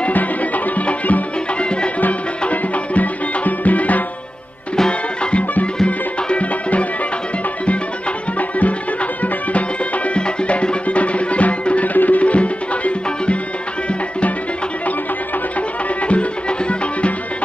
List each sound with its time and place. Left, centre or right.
0.1 s music: left
1.6 s music: left
2.5 s music: left
4.7 s music: centre
6.2 s music: left
8.4 s music: left
16.1 s music: left